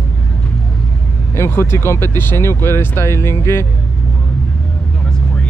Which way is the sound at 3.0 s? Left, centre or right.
Left.